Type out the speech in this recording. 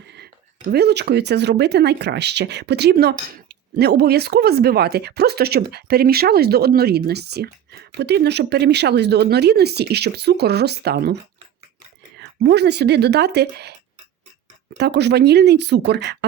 Вилочкою це зробити найкраще. Потрібно не обов'язково збивати, просто щоб перемішалось до однорідності. Потрібно, щоб перемішалось до однорідності і щоб цукор розтанув. Можна сюди додати також ванільний цукор.